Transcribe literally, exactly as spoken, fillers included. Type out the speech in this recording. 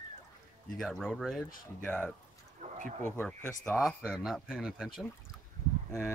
You got road rage, you got people who are pissed off and not paying attention. And